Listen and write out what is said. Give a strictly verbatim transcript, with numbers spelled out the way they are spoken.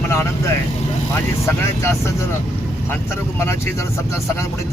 मला आनंद आहे. माझी सगळ्यात जास्त जर अंतर्मुख मनाची जर समजा सगळ्यात मोठी.